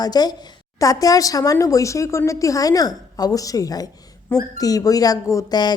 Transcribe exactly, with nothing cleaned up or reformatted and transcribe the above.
যায়, তাতে আর সামান্য বৈষয়িক উন্নতি হয় না? অবশ্যই হয়। মুক্তি, বৈরাগ্য, ত্যাগ।